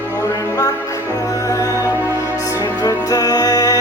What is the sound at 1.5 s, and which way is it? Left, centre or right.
Music, left.